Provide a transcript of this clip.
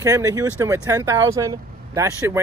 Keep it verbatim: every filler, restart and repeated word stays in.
Came to Houston with ten thousand. That shit went.